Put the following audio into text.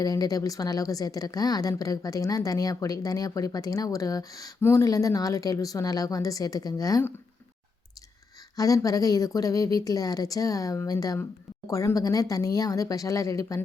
2 table spoon அளவுக்கு சேர்த்துருக்கேன். அதன் பிறகு பார்த்திங்கன்னா தனியா பொடி பார்த்திங்கன்னா ஒரு 3லேருந்து 4 டேபிள் ஸ்பூன் அளவுக்கு வந்து சேர்த்துக்குங்க. அதன் பிறகு இது கூடவே வீட்டில் அரைச்ச இந்த குழம்புங்கன்னே தனியாக வந்து ஸ்பெஷலாக ரெடி பண்ண.